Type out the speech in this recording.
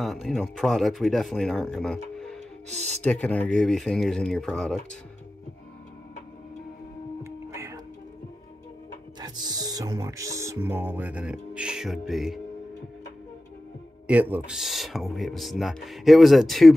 You know, product. We definitely aren't gonna stick in our gooby fingers in your product. Man, that's so much smaller than it should be. It looks so, it was not, it was a 2.